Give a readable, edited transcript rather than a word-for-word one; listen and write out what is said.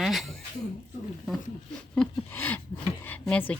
แม่สุ